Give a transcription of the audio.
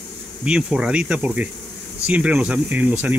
Bien forradita, porque siempre en los animales.